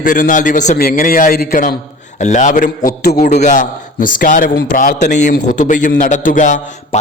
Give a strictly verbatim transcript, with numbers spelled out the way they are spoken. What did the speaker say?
പെരുന്നാൾ ദിവസം എങ്ങനെയായിരിക്കണം? എല്ലാവരും ഒത്തുകൂടുക, നിസ്കാരവും പ്രാർത്ഥനയും ഖുതുബയും നടത്തുക.